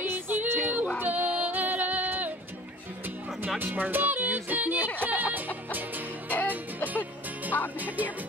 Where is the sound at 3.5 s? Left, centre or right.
Right.